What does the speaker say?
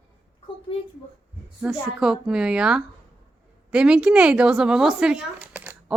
Kokmuyor ki bu. Su Nasıl geldi. kokmuyor ya? Deminki neydi o zaman? O sirke. Kokmuyor.